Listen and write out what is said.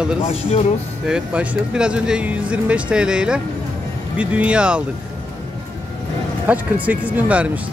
Alırız. Başlıyoruz. Evet, başlıyoruz. Biraz önce 125 TL ile bir dünya aldık. Kaç? 48 bin vermişti.